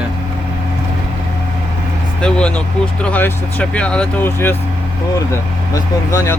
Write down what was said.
Z tyłu no kurz trochę jeszcze trzepie, ale to już jest, kurde, bez porównania.